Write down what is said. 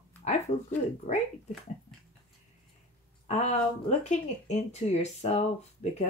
I feel good. Great. Looking into yourself, because